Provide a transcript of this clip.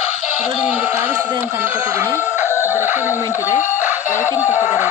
ನೋಡಿ, ನಿಮಗೆ ಕಾಣಿಸ್ತಿದೆ ಅಂತ ಅನ್ಕೋತಿದ್ದೀನಿ. ಇದು ರೆಕ್ಕೆ ಮೂಮೆಂಟ್ ಇದೆ, ಲೈಟಿಂಗ್ ಕೊಟ್ಟಿದ್ದಾರೆ.